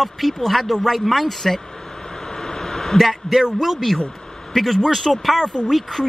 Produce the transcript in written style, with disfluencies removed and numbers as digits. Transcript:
People had the right mindset that there will be hope, because we're so powerful, we create.